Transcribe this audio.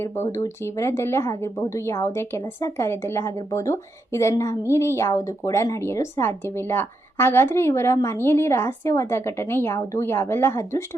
ಆಗಿರಬಹುದು, ಜೀವನದಲ್ಲೇ ಆಗಿರಬಹುದು, ಯಾವುದೇ ಕೆಲಸ ಕಾರ್ಯದಲ್ಲೇ ಆಗಿರ್ಬೋದು, ಇದನ್ನು ಮೀರಿ ಯಾವುದು ಕೂಡ ನಡೆಯಲು ಸಾಧ್ಯವಿಲ್ಲ. ಹಾಗಾದರೆ ಇವರ ಮನೆಯಲ್ಲಿ ರಹಸ್ಯವಾದ ಘಟನೆ ಯಾವುದು, ಯಾವೆಲ್ಲ ಅದೃಷ್ಟ